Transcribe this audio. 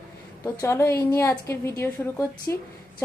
তো চলো এই নিয়ে আজকের ভিডিও শুরু করছি।